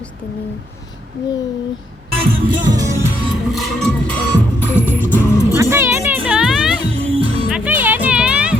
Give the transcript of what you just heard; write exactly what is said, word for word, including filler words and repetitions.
ತೋರಿಸ್ತೀನಿ. ಏ ಅಕ್ಕ, ಏನೇ ಇದು? ಅಕ್ಕ, ಏನೇ?